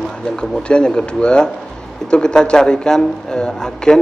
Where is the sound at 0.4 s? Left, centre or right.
Centre.